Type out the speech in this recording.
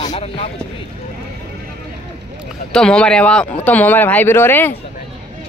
तुम हमारे भाई भी रो रहे हैं।